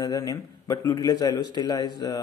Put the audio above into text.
Another name, but Plutella xylostella is